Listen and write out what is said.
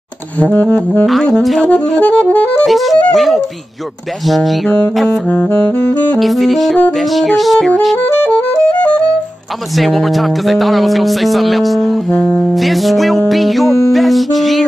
I'm telling you, this will be your best year ever if it is your best year spiritually. I'm going to say it one more time because they thought I was going to say something else. This will be your best year.